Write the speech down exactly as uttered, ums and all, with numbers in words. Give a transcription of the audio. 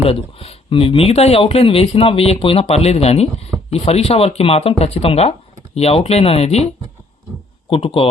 ఉండదు. మిగతా ఈ అవుట్లైన్ వేసినా వేయకపోయినా పర్లేదు, కానీ ఈ ఫరీషా వర్క్కి మాత్రం ఖచ్చితంగా ఈ అవుట్లైన్ అనేది కుట్టుకోవాలి.